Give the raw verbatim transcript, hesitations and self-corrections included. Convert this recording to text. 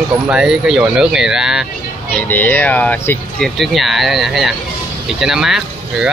Cũng lấy cái vòi nước này ra thì để uh, xịt trước nhà nha cả nhà, thì cho nó mát rửa.